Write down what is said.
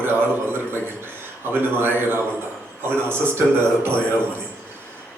ഒരാൾ വന്നിട്ടുണ്ടെങ്കിൽ അവന് നായകനാവണ്ട, അവന് അസിസ്റ്റന്റ് ഡയറക്ടർ ആയാൽ മതി.